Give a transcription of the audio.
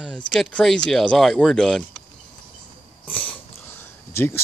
It's got crazy eyes. All right, we're done. You can